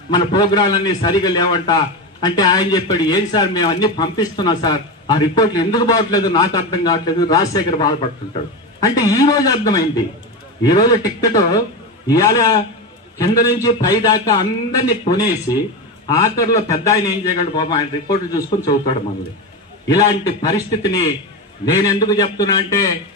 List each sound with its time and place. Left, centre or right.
0.1 s speech: centre
20.4 s speech: centre